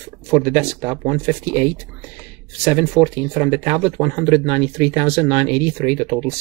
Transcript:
For the desktop, 158,714. From the tablet, 193,983. The total